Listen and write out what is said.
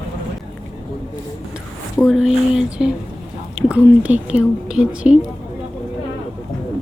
দুপুর হয়ে গেছে, ঘুম থেকে উঠেছি।